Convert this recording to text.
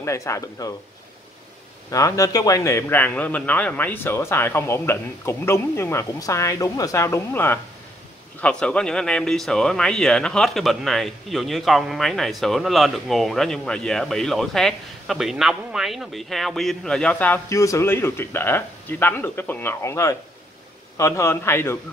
Đang xài bình thường. Đó, nên cái quan niệm rằng mình nói là máy sửa xài không ổn định cũng đúng nhưng mà cũng sai. Đúng là sao? Đúng là thật sự có những anh em đi sửa máy về nó hết cái bệnh này. Ví dụ như con máy này sửa nó lên được nguồn đó, nhưng mà dễ bị lỗi khác, nó bị nóng máy, nó bị hao pin là do sao? Chưa xử lý được triệt để, chỉ đánh được cái phần ngọn thôi, hên hên thay được.